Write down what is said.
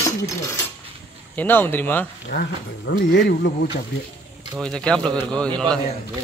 என்ன ஆகும் தெரியுமா? வந்து ஏறி உள்ளே போச்சு அப்படியே. ஓ, இந்த கேப்பில் போயிருக்கோ. இது நல்லா.